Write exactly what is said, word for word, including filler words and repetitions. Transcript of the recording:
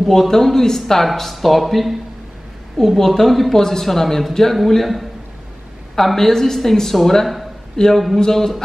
O botão do Start Stop, o botão de posicionamento de agulha, a mesa extensora e alguns.